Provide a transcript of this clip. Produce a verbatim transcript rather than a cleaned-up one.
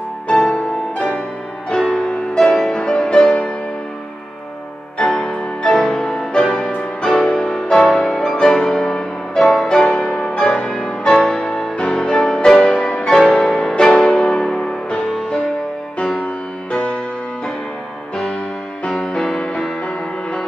(no speech)